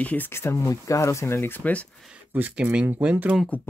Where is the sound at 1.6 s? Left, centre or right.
Left.